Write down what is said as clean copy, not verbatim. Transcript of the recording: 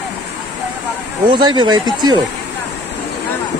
ও যাইবে ভাই পিচ্ছিও।